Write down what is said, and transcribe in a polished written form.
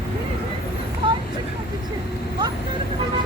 Geleceğimize sahip çıkmak için, haklarımız için.